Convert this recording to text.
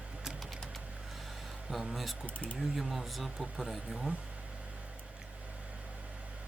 Ми скопіюємо з попереднього.